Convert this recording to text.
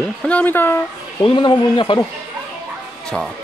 환영합니다. 오늘 만나본 분은요, 바로 자,